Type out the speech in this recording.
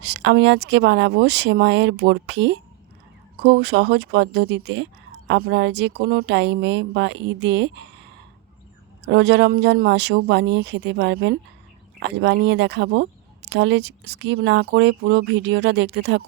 আমি আজকে বানাবো সেমাইয়ের বরফি। খুব সহজ পদ্ধতিতে আপনারা যে কোনো টাইমে বা ঈদে, রোজা রমজান মাসেও বানিয়ে খেতে পারবেন। আজ বানিয়ে দেখাবো, তাহলে স্কিপ না করে পুরো ভিডিওটা দেখতে থাকুন।